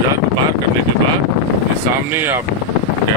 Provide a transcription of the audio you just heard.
बाजार को पार करने के बाद ये सामने आप।